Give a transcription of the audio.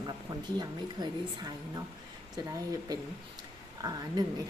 หรับคนที่ยังไม่เคยได้ใช้เนาะจะได้เป็น หนึ่งใน